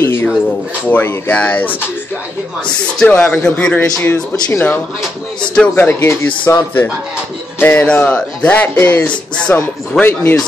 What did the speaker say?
For you guys. Still having computer issues, but you know, still gotta give you something. And that is some great music.